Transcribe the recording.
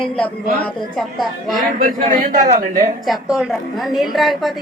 చెత్త. ఏంటి పరిష్కారం? ఏం తాగాలండి? చెత్త వాళ్ళు నీళ్ళు రాకపోతే.